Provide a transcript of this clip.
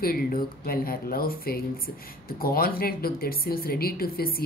Look when her love fails, the confident look that seems ready to face.